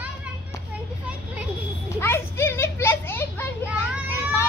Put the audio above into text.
I still need plus 8, but yeah.